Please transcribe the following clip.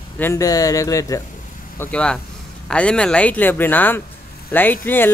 ரெண்டு ரெகுலேட்டரு, ஓகேவா? அதேமாதிரி லைட்டில் எப்படின்னா லைட்லேயும்.